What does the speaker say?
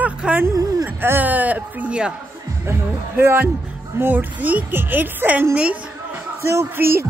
Wir hören Musik, ist ja nicht so wie.